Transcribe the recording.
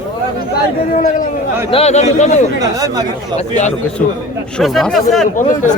আরো কিছু শোল মাছ।